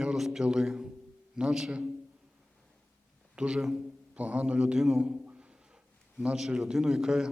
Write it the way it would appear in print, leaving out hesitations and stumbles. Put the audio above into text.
Його розп'яли, наче дуже погану людину, наче людину, яка